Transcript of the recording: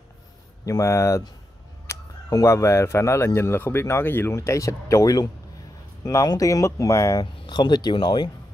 Nhưng mà hôm qua về phải nói là nhìn là không biết nói cái gì luôn, nó cháy sạch trụi luôn, nóng tới cái mức mà không thể chịu nổi.